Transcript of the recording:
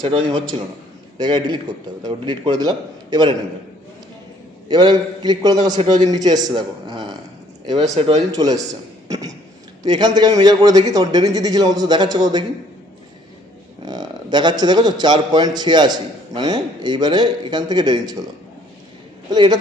Set origin হচ্ছিল না, এটাকে ডিলিট করতে হবে। তারপর ডিলিট করে দিলাম। এবারে নেবে, এবারে ক্লিক করে দেখো সেট অরিজিন নিচে এসছে, দেখো হ্যাঁ, এবারে সেট অরিজিন চলে এসছে। তো এখান থেকে আমি মেজার করে দেখি, তখন 1.5 ইঞ্চি দিয়েছিলাম, অথচ দেখাচ্ছে কত দেখি, দেখাচ্ছে দেখো তো 4.86, মানে এইবারে এখান থেকে 1.5 ইঞ্চি হলো। তাহলে এটা।